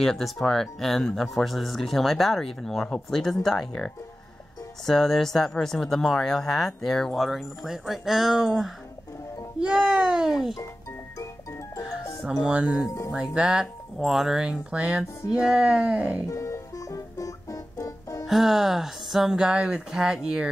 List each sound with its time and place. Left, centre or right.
0.0 s speech: centre
11.8 s music: centre
12.4 s speech: centre
16.3 s music: left
18.2 s speech: centre